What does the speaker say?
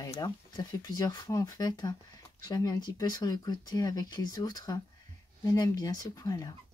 Et là, ça fait plusieurs fois en fait, hein. Je la mets un petit peu sur le côté avec les autres, mais elle aime bien ce coin-là.